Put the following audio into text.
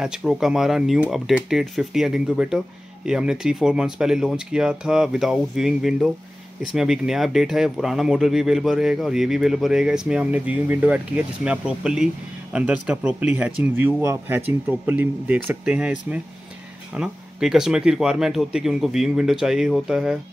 Hatch pro का हमारा new updated 50 egg incubator, ये हमने 3-4 मंथ्स पहले लॉन्च किया था without viewing window. इसमें अभी एक नया अपडेट है, पुराना मॉडल भी अवेलेबल रहेगा और ये भी अवेलेबल रहेगा। इसमें हमने viewing window add किया जिसमें आप प्रॉपरली अंदर का properly hatching view, आप हैचिंग प्रॉपरली देख सकते हैं इसमें, है ना। कई कस्टमर की रिक्वायरमेंट होती है कि उनको व्यूइंग विंडो चाहिए होता है।